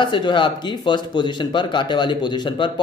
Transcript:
से जो है आपकी फर्स्ट पोजीशन पर, कांटे वाली पोजीशन पर।